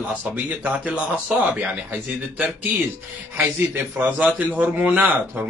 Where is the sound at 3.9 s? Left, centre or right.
Right.